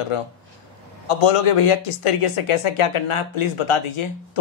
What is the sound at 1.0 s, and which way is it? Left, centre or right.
Speech, left.